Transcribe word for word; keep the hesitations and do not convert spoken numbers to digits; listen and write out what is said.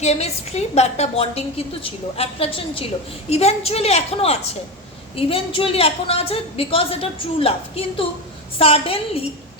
Chemistry বা একটা bonding কিন্তু ছিল, অ্যাট্রাকশন ছিল, ইভেনচুয়ালি এখনও আছে, ইভেনচুয়ালি এখনও আছে, because এটা ট্রু লাভ। কিন্তু সাডেনলি।